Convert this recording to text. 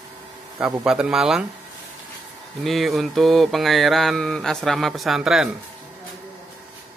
Kabupaten Malang. Ini untuk pengairan asrama pesantren.